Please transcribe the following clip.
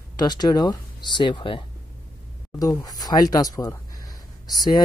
Trusted और safe है। 2, file transfer. Share.